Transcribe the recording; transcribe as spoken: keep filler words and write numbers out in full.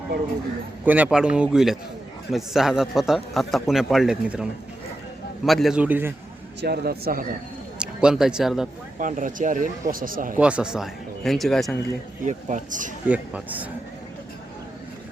कोण्या पाडून उगविल्यात, म्हणजे सहा दात होता, आत्ता कोण्या पाडल्यात मित्रांनो. मधल्या जोडीचे? चार दात, सहा दात. कोणता आहे चार दात? पांढरा चार आहे, कोसा सहा आहे. कोसा सहा आहे. ह्यांचे काय सांगितले? एक पाच. एक पाच.